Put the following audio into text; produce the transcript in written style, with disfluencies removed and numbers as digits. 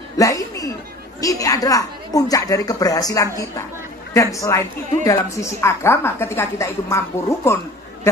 Lah ini adalah puncak dari keberhasilan kita. Dan selain itu dalam sisi agama, ketika kita itu mampu rukun.